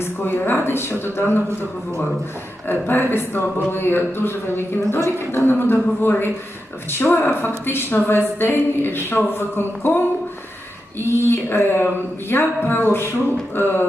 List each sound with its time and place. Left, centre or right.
0.0 s a woman's voice: left
2.6 s a woman's voice: left
11.0 s a woman's voice: left
12.3 s a sound: left
12.6 s a woman's voice: left